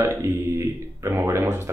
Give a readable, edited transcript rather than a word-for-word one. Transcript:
Y removeremos esta.